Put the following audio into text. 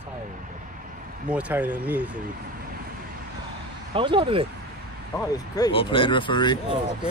More tired than me, How was your holiday? Oh, it was great. Well played, referee.